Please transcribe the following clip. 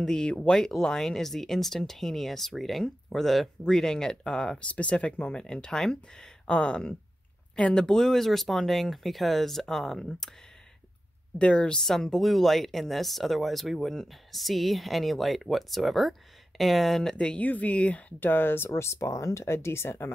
The white line is the instantaneous reading, or the reading at a specific moment in time. And the blue is responding because there's some blue light in this, otherwise we wouldn't see any light whatsoever. And the UV does respond a decent amount.